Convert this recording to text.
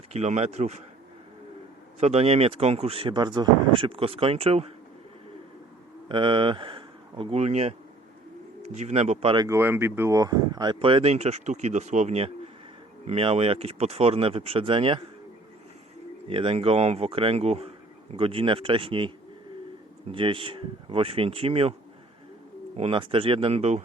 Kilometrów. Co do Niemiec, konkurs się bardzo szybko skończył. Ogólnie dziwne, bo parę gołębi było, a pojedyncze sztuki dosłownie miały jakieś potworne wyprzedzenie. Jeden gołąb w okręgu godzinę wcześniej gdzieś w Oświęcimiu. U nas też jeden był.